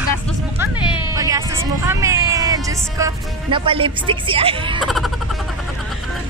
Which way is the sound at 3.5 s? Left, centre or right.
Centre.